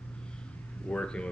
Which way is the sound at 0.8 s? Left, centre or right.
Left.